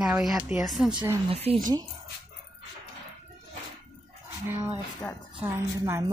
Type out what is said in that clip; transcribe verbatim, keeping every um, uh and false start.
Now we have the Ascension in the Fiji. Now I've got to find my